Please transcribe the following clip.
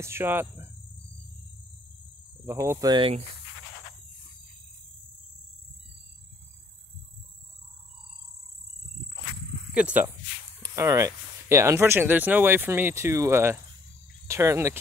Shot the whole thing. Good stuff. All right. Yeah, unfortunately, there's no way for me to turn the